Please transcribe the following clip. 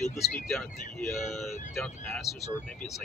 This week down at the Masters, or maybe it's like.